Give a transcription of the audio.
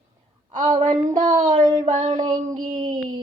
அவன்தாள் வணங்கி.